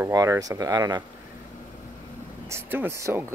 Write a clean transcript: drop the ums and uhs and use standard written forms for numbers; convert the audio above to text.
Water or something. I don't know. It's doing so good.